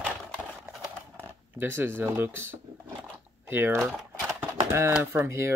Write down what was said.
This is the looks here, and from here.